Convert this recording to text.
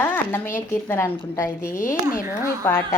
అన్నమయ్య కీర్తన అనుకుంటా ఇది. నేను ఈ పాట.